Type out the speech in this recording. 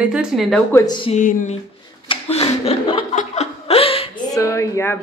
I thought inaenda huko chini. So yeah.